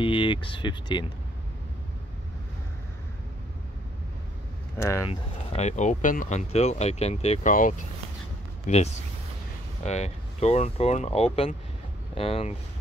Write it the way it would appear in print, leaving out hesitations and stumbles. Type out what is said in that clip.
EX15. And I open until I can take out this. I turn, open, and